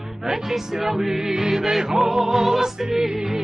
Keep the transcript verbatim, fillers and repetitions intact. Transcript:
Най пісня лине й голос твій.